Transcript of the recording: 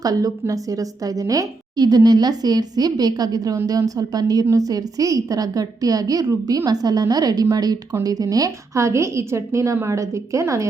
ಕಲ್ಲುಪ್ಪನ್ನ ಸೇರಿಸ್ತಾ ಇದ್ದೀನಿ. ಇದನ್ನೆಲ್ಲ ಸೇರಿಸಿ ಬೇಕಾಗಿದ್ದರೆ ಒಂದೇ ಒಂದು ಸ್ವಲ್ಪ ನೀರನ್ನು ಸೇರಿಸಿ ಈ ಥರ ಗಟ್ಟಿಯಾಗಿ ರುಬ್ಬಿ ಮಸಾಲಾನ ರೆಡಿ ಮಾಡಿ ಇಟ್ಕೊಂಡಿದ್ದೀನಿ. ಹಾಗೆ ಈ ಚಟ್ನಿನ ಮಾಡೋದಕ್ಕೆ ನಾನು